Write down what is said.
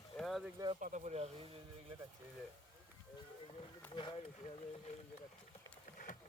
এরা যেগুলো পাতা পড়ে আছে, এই যে এগুলো কাটছে, এই যে এগুলো হয়ে গেছে, এই যে কাটছে।